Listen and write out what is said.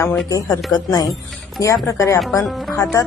त्यामुळे काही हरकत नाही. या प्रकारे आपण हातात.